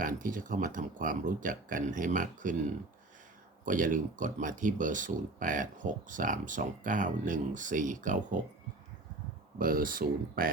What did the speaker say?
การที่จะเข้ามาทำความรู้จักกันให้มากขึ้น ก็อย่าลืมกดมาที่เบอร์ 0863291496 เบอร์